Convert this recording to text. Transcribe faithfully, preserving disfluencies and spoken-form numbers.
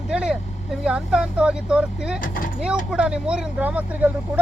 ಅಂತೇಳಿ ನಿಮಗೆ ಹಂತ ಹಂತವಾಗಿ ತೋರಿಸ್ತೀವಿ. ನೀವು ಕೂಡ ನಿಮ್ಮ ಊರಿನ ಗ್ರಾಮಸ್ಥರಿಗೆಲ್ಲರೂ ಕೂಡ.